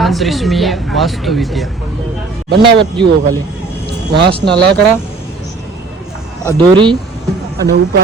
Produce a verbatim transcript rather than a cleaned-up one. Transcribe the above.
ઓગણત્રીસમી વાસ્તુવિદ્યા. બનાવટ જુઓ ખાલી, વાંસના લાકડા, આ દોરી અને ઉપર.